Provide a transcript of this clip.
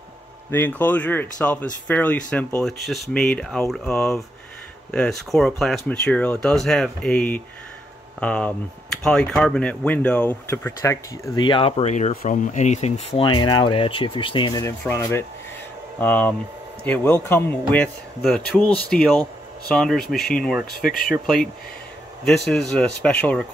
The enclosure itself is fairly simple. It's just made out of this Coroplast material. It does have a polycarbonate window to protect the operator from anything flying out at you if you're standing in front of it. It will come with the tool steel Saunders Machine Works fixture plate. This is a special